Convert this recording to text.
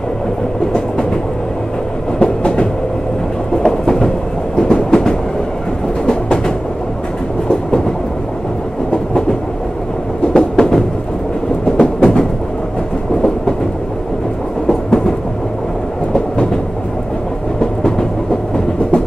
(no speech)